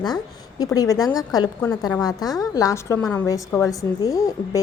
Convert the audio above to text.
ఇప్పుడు ఈ విధంగా కలుపుకున్న తర్వాత లాస్ట్లో మనం వేసుకోవాల్సింది.